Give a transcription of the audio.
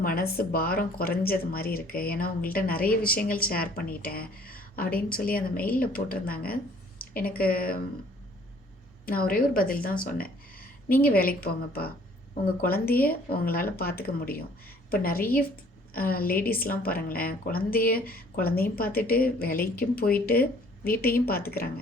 மனசு பாரம் குறைஞ்சது மாதிரி இருக்குது. ஏன்னா உங்கள்கிட்ட நிறைய விஷயங்கள் ஷேர் பண்ணிட்டேன் அப்படின்னு சொல்லி அந்த மெயிலில் போட்டிருந்தாங்க. எனக்கு நான் ஒரே ஒரு பதில் தான் சொன்னேன், நீங்கள் வேலைக்கு போங்கப்பா, உங்கள் குழந்தைய உங்களால் பார்த்துக்க முடியும். இப்போ நிறைய லேடிஸ்லாம் பாருங்களேன், குழந்தையும் பார்த்துட்டு வேலைக்கும் போயிட்டு வீட்டையும் பார்த்துக்கிறாங்க.